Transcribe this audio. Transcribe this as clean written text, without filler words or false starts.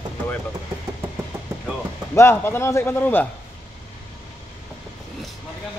Yo. Mbah, patenono sik, patenono, Mbah. Matikan.